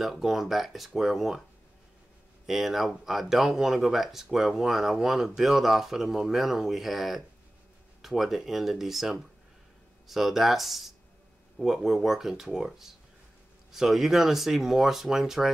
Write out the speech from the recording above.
Up going back to square one. And I don't want to go back to square one. I want to build off of the momentum we had toward the end of December. So that's what we're working towards. So you're going to see more swing trades.